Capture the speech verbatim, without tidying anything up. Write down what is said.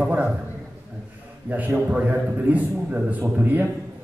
Favorável. E achei um projeto belíssimo, da, da sua autoria.